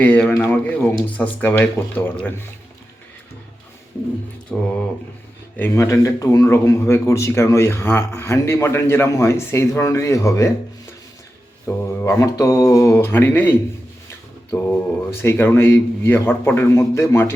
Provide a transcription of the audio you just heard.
পেয়ে যাবেন আমাকে এবং সাবস্ক্রাইব করতে পারবেন। তো এই মাটনটা একটু অন্যরকমভাবে করছি, কারণ ওই হান্ডি মাটন যেরকম হয় সেই ধরনেরই হবে। তো আমার তো হাঁড়ি নেই, তো সেই কারণে এই হটপটের মধ্যে মাটি।